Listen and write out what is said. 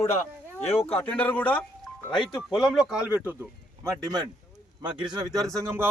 కూడా ఏ ఒక్క అటెండర్ కూడా రైతు పొలంలో కాలు పెట్టొద్దు. మా డిమాండ్, మా గిరిజన విద్యార్థి సంఘం.